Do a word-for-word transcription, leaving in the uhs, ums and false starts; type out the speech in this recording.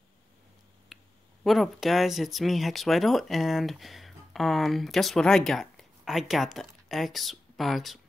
What up, guys? It's me, Hex Whiteout, and um, guess what I got? I got the Xbox.